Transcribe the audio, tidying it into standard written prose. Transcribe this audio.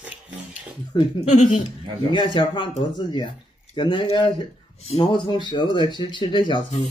你看小胖多自觉，就那个毛葱舍不得吃，吃这小葱。